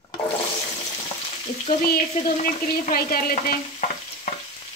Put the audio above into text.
इसको भी 1 से 2 मिनट के लिए फ्राई कर लेते हैं।